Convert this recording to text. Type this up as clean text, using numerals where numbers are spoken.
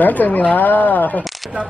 正面啊！